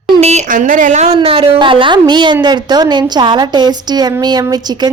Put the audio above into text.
అండి, అందరు ఎలా ఉన్నారు? అలా మీ అందరితో నేను చాలా టేస్టీ ఎమ్మి ఎమ్మి చికెన్.